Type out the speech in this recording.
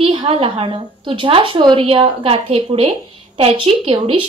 हा लहान, तुझ्या शौर्य गाथेपुढे त्याची केवढीशी.